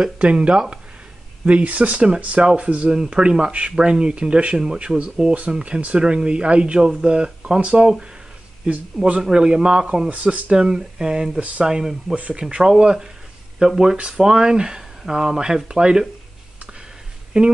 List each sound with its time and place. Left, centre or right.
0.0 s speech: right
9.2 s speech: centre
10.0 s speech: right
10.5 s speech: centre
12.2 s speech: right
17.3 s speech: right